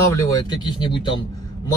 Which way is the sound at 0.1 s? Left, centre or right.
Centre.